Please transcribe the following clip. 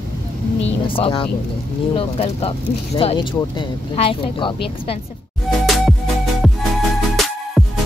New copy, new local copy. नहीं, छोटे हैं, hi fi copy, expensive.